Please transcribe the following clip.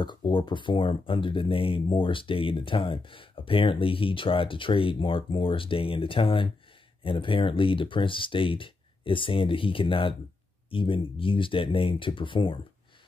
Or perform under the name Morris Day and the Time. Apparently, he tried to trademark Morris Day and the Time, and apparently the Prince Estate is saying that he cannot even use that name to perform.